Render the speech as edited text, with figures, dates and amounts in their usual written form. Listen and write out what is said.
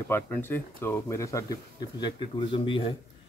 Department से, तो मेरे साथ deputy director tourism भी हैं।